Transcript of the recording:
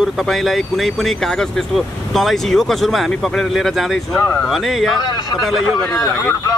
तपाईँलाई कुनै पनि कागज त्यस्तो तँलाई चाहिँ यो कसुरमा हामी पक्रेर लिएर जाँदैछौँ भने या तपाईँलाई यो गर्नको लागि।